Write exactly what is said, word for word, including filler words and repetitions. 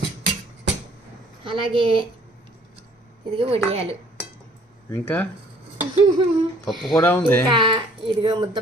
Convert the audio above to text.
అలాగే ఇదిగో వడియాలు. ఇంకా పప్పు కూడా ఉంది. ఇంకా ఇదిగో ముద్ద.